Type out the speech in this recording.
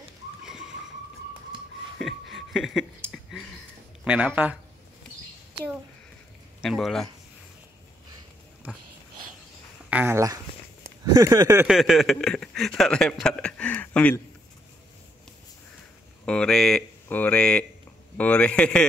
Main apa? Main bola. Apa? Alah. Tak lempar. Ambil. Ore, ore, ore.